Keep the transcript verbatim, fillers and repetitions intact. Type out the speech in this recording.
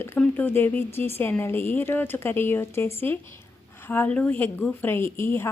Welcome to Deviji channel. ఈరోజు curry వచ్చేసి ఆలు ఎగ్గు ఫ్రై. ఈ.